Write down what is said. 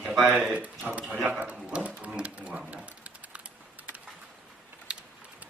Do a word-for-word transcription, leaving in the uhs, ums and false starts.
개발 전략 같은 부분, 그 부분 궁금합니다.